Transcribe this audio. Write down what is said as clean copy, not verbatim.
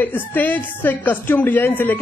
Stage से costume design से लेकर।